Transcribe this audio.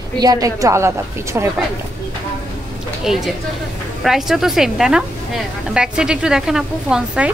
ইয়াটা একটু আলাদা, পিছনের পার্টটা। এই যে প্রাইসটা তো সেম, তাই না? হ্যাঁ। ব্যাক সাইড একটু দেখেন আপু, ফ্রন্ট সাইড।